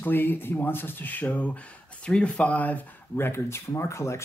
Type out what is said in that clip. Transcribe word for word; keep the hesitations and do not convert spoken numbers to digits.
He wants us to show three to five records from our collection.